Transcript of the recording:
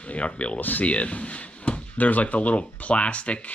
You're not gonna be able to see it. There's like the little plastic